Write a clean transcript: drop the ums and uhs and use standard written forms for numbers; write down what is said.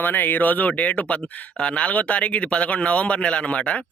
ఈరోజు డేటు 4వ తారీఖు, ఇది 11 నవంబర్ నెల అనమాట.